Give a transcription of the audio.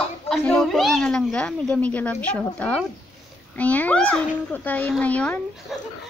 Hello po mga langga, mega mega love shoutout. Ayan, swimming po tayo ngayon.